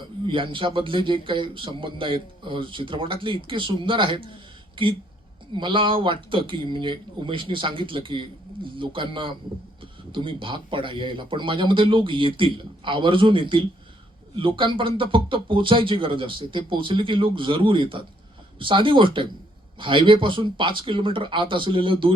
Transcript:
यांच्यामधले जे काही संबंध आहेत चित्रपटातले इतके सुंदर आहेत की मला वाटतं की म्हणजे उमेशनी सांगितलं की लोकांना तुम्ही भाग पडा यायला, पण माझ्यामते लोक येतील, आवर्जून येतील. लोकांपर्यंत फक्त पोचायची गरज असते. ते पोचले की लोक जरूर येतात. साधी गोष्ट आहे, हायवेपासून 5 किलोमीटर आत असलेलं दोन.